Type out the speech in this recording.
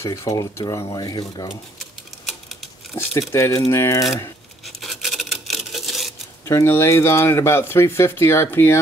I fold it the wrong way. Here we go. Stick that in there. Turn the lathe on at about 350 RPM.